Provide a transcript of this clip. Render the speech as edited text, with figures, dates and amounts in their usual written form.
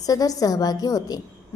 सदर सहभागी होते.